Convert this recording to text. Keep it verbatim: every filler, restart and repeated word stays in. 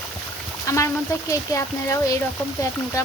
আমার মতো কে কে আপনারাও এইরকম পেট মোটা।